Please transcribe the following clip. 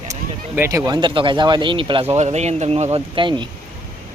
બેઠે અંદર તો કાંઈ જવા દે નહીં, પેલા જોવા દઈએ અંદર, ન તો કાંઈ નહીં.